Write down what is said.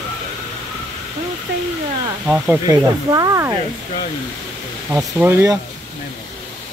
佢會飛㗎。啊，佢飛㗎。 Fly. Australian Australia? Mammal.